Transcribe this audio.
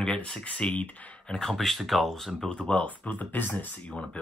To be able to succeed and accomplish the goals and build the wealth, build the business that you want to build.